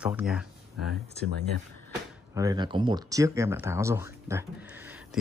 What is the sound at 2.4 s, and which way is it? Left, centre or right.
Speech, centre.